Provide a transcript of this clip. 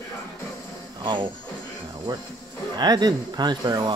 Oh, that worked. I didn't punish very well.